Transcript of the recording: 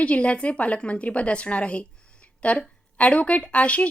जिल्ह्याचे पालकमंत्रीपद असणार आहे. तर ॲडव्होकेट आशिष.